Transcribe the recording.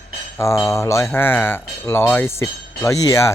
105 110 120อ่ะ